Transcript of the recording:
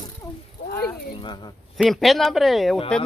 Sin pena, hombre. Usted.